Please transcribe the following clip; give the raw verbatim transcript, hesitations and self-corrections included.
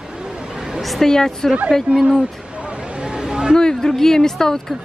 Стоять сорок пять минут. Ну и в другие места, вот как.